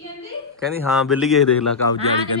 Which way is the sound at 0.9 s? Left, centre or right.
Centre.